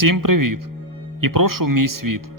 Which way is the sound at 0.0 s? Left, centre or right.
Right.